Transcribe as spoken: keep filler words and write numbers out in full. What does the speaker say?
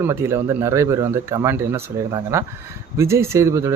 மத்தியில் வந்து நிறைய பேர் வந்து கமெண்ட் என்ன சொல்லியிருந்தாங்கன்னா, விஜய் சேதுபதியோட.